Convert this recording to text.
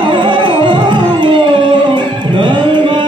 नमः।